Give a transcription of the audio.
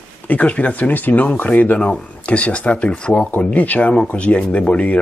I cospirazionisti non credono che sia stato il fuoco, diciamo così, a indebolire